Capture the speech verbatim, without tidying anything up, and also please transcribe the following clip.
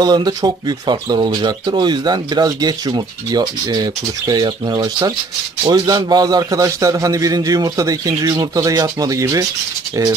Aralarında çok büyük farklar olacaktır. O yüzden biraz geç yumurta e, kuluçkaya yatmaya başlar. O yüzden bazı arkadaşlar hani birinci yumurtada ikinci yumurtada yatmadı gibi e,